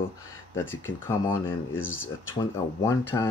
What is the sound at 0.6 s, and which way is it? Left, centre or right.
Speech, left.